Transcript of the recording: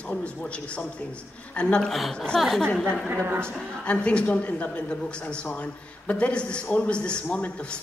Always watching some things and not others, and some things end up in the books and things don't end up in the books and so on. But there is always this moment of